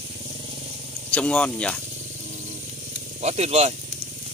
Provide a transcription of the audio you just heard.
Trông ngon nhỉ? Quá tuyệt vời.